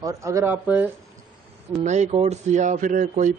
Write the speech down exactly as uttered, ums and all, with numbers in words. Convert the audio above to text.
और अगर आप नए कोड्स या फिर कोई।